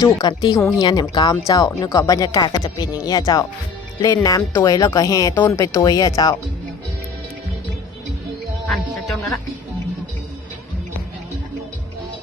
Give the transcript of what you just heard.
จุกั๋นตี้โฮงเฮียนแหมกำเจ้า แล้วก็บรรยากาศก็จะเป๋นอย่างเอี้ยเจ้า เล่นน้ำตวยแล้วก็แห่ต้นไปตวยอะเจ้า อันจะจนกั๋นละ